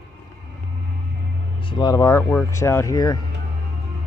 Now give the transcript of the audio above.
There's a lot of artworks out here.